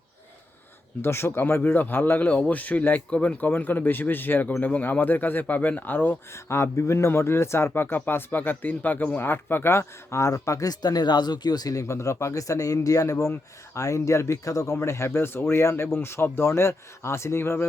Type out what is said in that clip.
দর্শক, আমার ভিডিওটা ভালো লাগলে অবশ্যই লাইক করবেন, কমেন্ট করবেন, বেশি বেশি শেয়ার করবেন। এবং আমাদের কাছে পাবেন আরও বিভিন্ন মডেলের 4 পাকা, 5 পাকা, 3 পাকা এবং 8 পাকা আর পাকিস্তানি রাজকীয় সিলিং ফ্যান। পাকিস্তানি, ইন্ডিয়ান এবং ইন্ডিয়ার বিখ্যাত কোম্পানি হ্যাভেলস, ওরিয়েন্ট এবং সব ধরনের সিলিং ফ্যান।